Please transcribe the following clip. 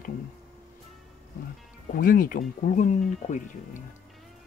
좀 구경이 좀 굵은 코일이죠.